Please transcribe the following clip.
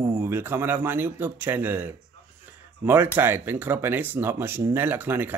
Willkommen auf meinem YouTube-Channel. Mahlzeit, bin grad beim Essen, hab mir schnell eine Kleinigkeit.